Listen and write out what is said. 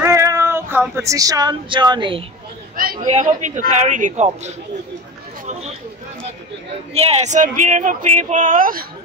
Real competition journey. We are hoping to carry the cup. Yeah, so beautiful people.